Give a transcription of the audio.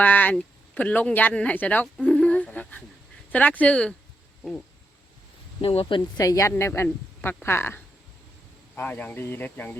ว่าอันเพิ่นลงยันให้ซะดอก สลักชื่อ สลักชื่อโอ้ นึกว่าเพิ่นใส่ยันในอันปักผ้า ผ้าอย่างดีเล็กอย่างดี